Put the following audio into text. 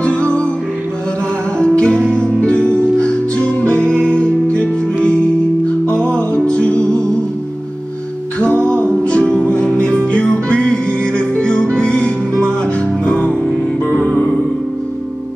Do what I can do to make a dream or two come true. And if you be my number.